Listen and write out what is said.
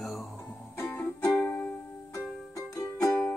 (no speech)